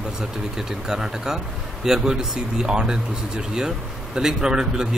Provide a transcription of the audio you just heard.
Birth certificate in Karnataka. We are going to see the online procedure here. The link provided below here.